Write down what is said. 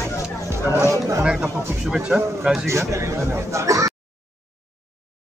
त्यामुळं पुन्हा एकदा खूप खूप शुभेच्छा, काळजी घ्या, धन्यवाद.